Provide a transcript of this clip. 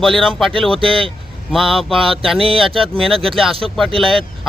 बलिराम पाटील होते, त्यांनी याच्यात मेहनत घेतली. अशोक पाटील आहेत.